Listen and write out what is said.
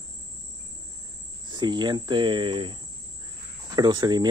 Siguiente procedimiento.